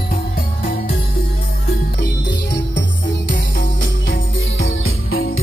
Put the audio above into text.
(no speech)